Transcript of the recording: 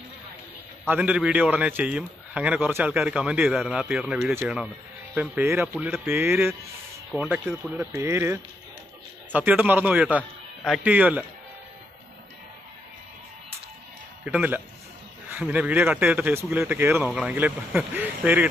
അതിന്റെ ഒരു വീഡിയോ ഉടനെ ചെയ്യും. അങ്ങനെ കുറച്ച് ആൾക്കാർ കമൻറ്റ് ചെയ്തായിരുന്നു ആ തിയേറ്ററിന്റെ വീഡിയോ ചെയ്യണമെന്ന്. ഇപ്പം പേര്, ആ പുള്ളിയുടെ പേര്, കോണ്ടാക്ട് ചെയ്ത പുള്ളിയുടെ പേര് സത്യമായിട്ടും മറന്നുപോയി കേട്ടാ, ആക്റ്റീവ് ചെയ്യുമല്ല, കിട്ടുന്നില്ല. പിന്നെ വീഡിയോ കട്ട് ചെയ്തിട്ട് ഫേസ്ബുക്കിലോട്ട് കയറി നോക്കണം, എങ്കിലേ പേര്.